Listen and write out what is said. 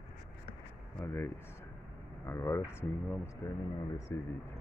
Olha isso. Agora sim vamos terminando esse vídeo.